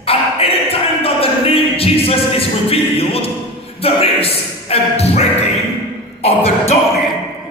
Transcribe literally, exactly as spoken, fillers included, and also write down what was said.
At any time that the name Jesus is revealed, there is a breaking of the doctrine.